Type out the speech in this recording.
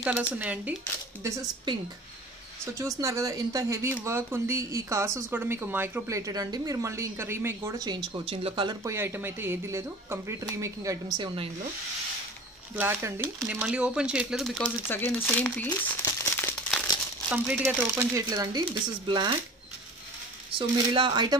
Colours ఉన్నాయండి. This is pink. So చూస్తున్నారు కదా, ఇంత హెవీ వర్క్ ఉంది. ఈ కాసెస్ కూడా మీకు మైక్రో ప్లేటెడ్ అండి. మీరు మళ్ళీ ఇంకా రీమేక్ కూడా చేయించుకోవచ్చు. ఇందులో కలర్ పోయే ఐటమ్ అయితే ఏది లేదు, కంప్లీట్ రీమేకింగ్ ఐటమ్సే ఉన్నాయి ఇందులో. బ్లాక్ అండి, నేను మళ్ళీ ఓపెన్ చేయట్లేదు because it's again the same piece. కంప్లీట్గా అయితే ఓపెన్ చేయట్లేదండి. This is black. So మీరు ఇలా ఐటమ్.